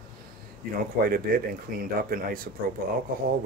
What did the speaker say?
you know, quite a bit and cleaned up in isopropyl alcohol.